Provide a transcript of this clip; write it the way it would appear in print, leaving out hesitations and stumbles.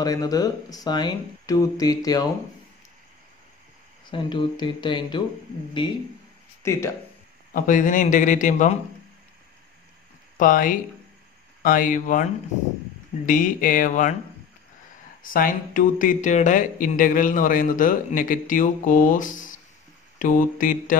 പറയുന്നത് sine two തീറ്റയാവും, sine two theta into d theta. അപ്പോൾ ഇതിനെ ഇന്റഗ്രേറ്റ് ചെയ്യുമ്പം pi I one d A one sine two തീറ്റയുടെ integral എന്ന് പറയുന്നത് negative cos two theta.